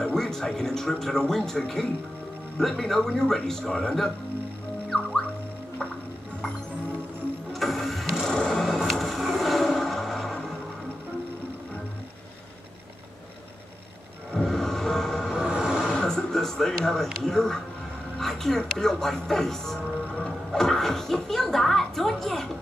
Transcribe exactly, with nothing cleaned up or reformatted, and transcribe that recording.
We're taking a trip to the Winter Keep. Let me know when you're ready, Skylander. Doesn't this thing have a heater? I can't feel my face. You feel that, don't you?